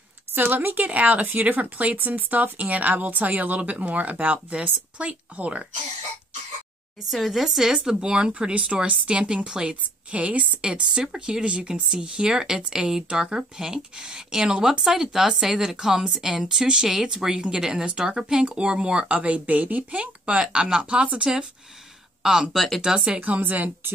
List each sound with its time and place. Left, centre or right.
0.3 s speech: right
7.1 s speech: centre
10.1 s speech: right
10.6 s speech: right
20.2 s speech: right
22.2 s speech: centre
22.9 s speech: right
23.2 s speech: right